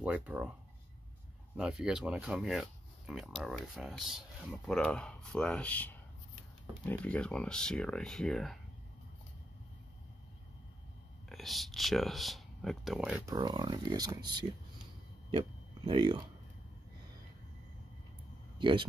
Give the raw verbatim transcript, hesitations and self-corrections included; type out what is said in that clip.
White pearl. Now if you guys want to come here, let me I'm really fast. I'm gonna put a flash, and if you guys want to see it right here, it's just like the white pearl. I don't know if you guys can see it. Yep, there you go. You guys.